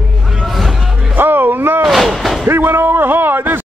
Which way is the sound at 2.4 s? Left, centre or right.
Right.